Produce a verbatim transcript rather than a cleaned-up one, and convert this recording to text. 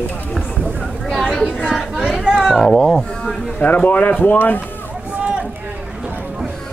Foul ball. Attaboy, that's one.